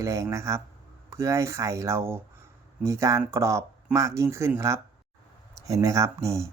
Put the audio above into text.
แรงนะครับ เพื่อให้ไข่เรา มีการกรอบมากยิ่งขึ้นครับ เห็นไหมครับนี่